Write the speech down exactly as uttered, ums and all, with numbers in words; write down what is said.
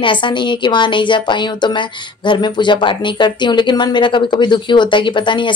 ऐसा नहीं है कि वहाँ नहीं जा पाई हूँ तो मैं घर में पूजा पाठ नहीं करती हूँ, लेकिन मन मेरा कभी कभी दुखी होता है कि पता नहीं।